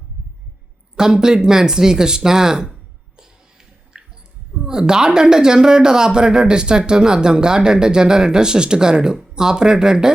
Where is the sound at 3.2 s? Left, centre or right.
Centre.